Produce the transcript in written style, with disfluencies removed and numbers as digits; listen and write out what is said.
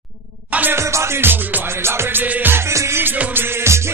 And everybody know we wild already. Believe you me.